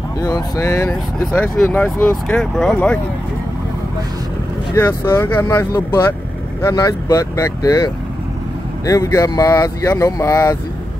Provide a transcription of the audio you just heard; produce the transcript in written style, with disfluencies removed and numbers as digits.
You know what I'm saying? It's actually a nice little scat, bro. I like it. Yes, sir. I got a nice little butt. Got a nice butt back there. Then we got Mozzie. Y'all know Mozzie.